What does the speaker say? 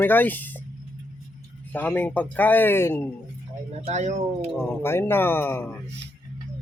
Guys, sa aming pagkain. Kain na tayo. Oh, kain na.